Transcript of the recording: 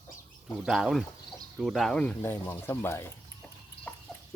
จูดดาวมัน จูดดาวมัน ได้หมองสำบาย